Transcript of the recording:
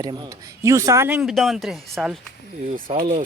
ಮತ್ತು ಇವು ಸಾಲ್ ಹೆಂಗೆ ಬಿದ್ದಾವಂತ್ರಿ ಸಾಲ್? ಇದು ಸಾಲ.